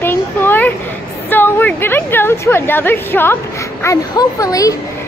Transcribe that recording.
For. So we're gonna go to another shop and hopefully